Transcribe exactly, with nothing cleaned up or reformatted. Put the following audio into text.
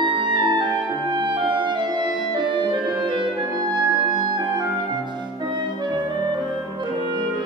(no speech)